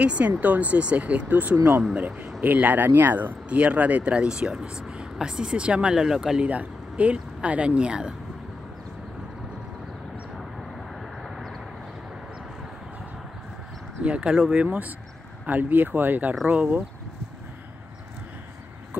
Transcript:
Ese entonces se gestó su nombre, El Arañado, tierra de tradiciones. Así se llama la localidad, El Arañado. Y acá lo vemos al viejo algarrobo.